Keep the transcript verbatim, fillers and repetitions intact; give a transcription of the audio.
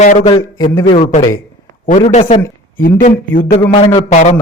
ആറുകൾ എന്നിവയുൾപ്പെടെ ഒരു dozen Indian യുദ്ധവിമാനങ്ങൾ പറന്ന്.